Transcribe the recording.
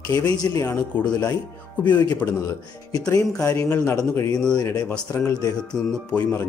KY ജെല്ലിയാണ് കൂടുതലായി ഉപയോഗിക്കപ്പെടുന്നത്. ഇത്രയും കാര്യങ്ങൾ നടന്നു കഴിയുന്നതിനിടെ വസ്ത്രങ്ങൾ ദേഹത്തു നിന്ന് പോയി മറിഞ്ഞു.